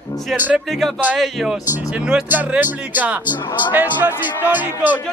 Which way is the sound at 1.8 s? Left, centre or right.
Centre.